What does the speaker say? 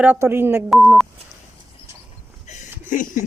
Generator i inne gówno.